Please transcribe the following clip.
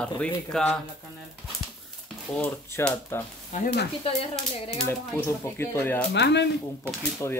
Rica horchata. Un poquito de arroz le agregamos. Le puso un poquito de